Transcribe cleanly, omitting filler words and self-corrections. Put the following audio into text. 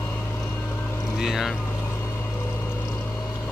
जी हाँ।